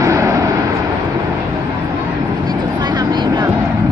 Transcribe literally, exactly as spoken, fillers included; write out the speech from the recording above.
Need to find how many rounds.